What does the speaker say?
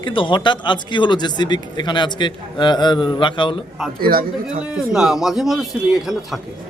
কিন্তু হঠাৎ আজ কি হলো যে সিভিক এখানে আজকে রাখা হলো? আজকে বলতে গেলে না, মাঝে মাঝে সিভিক এখানে থাকে।